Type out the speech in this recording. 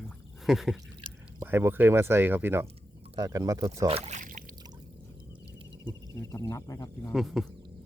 หมายบ่เคยมาใส่ครับพี่น้องพากันมาทดสอบ เจอกำนับเลยครับพี่น้อง